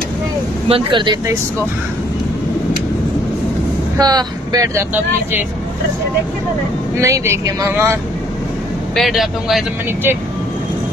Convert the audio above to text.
बंद कर देते इसको। हाँ बैठ जाता अब नीचे। नहीं देखे मामा, बैठ जाता हूँ गाइस मैं नीचे।